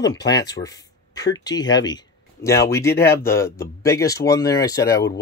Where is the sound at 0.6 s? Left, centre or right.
Centre.